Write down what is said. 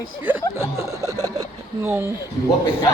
งง ถือว่าเป็นการ